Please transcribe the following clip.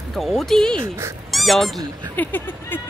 그러니까 어디? 여기.